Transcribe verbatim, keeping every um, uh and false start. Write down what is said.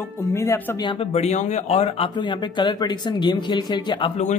उम्मीद है आप सब यहाँ पे बढ़िया होंगे और आप लोग यहाँ पे colour prediction game खेल खेल के आप लोगों ने।